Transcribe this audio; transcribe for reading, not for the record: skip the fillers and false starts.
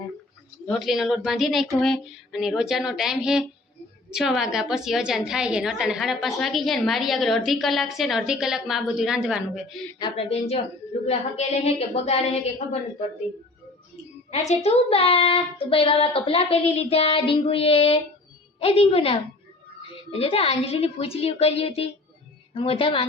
રોટલીનો લોટ બાંધી નાખ્યો હે અને રોજાનો ટાઈમ હે 6 વાગ્યા પછી અજાન થાય છે ને અટાણે 5:30 વાગી જાય ને મારી આગળ અડધી કલાક છે ને અડધી કલાકમાં આ બધું રાંધવાનું છે. આપણે બેન જો લુગડા હકેલે હે કે બગાડે હે કે ખબર નથી પડતી. આ છે તુબા, તુબાઈ બાબા કપલા પહેરી લીધા ડીંગુએ. એ ડીંગુ નામ જો તો આંજલીની પૂંછલી કરી હતી મોઢામાં.